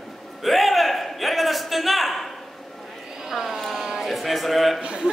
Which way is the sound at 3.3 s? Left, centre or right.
Centre.